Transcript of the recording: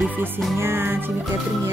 Divisinya Cini Catering ya.